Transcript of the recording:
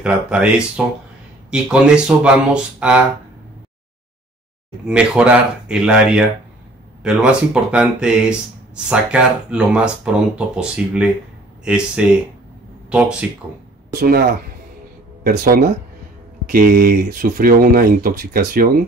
Trata esto y con eso vamos a mejorar el área, pero lo más importante es sacar lo más pronto posible ese tóxico. Es una persona que sufrió una intoxicación.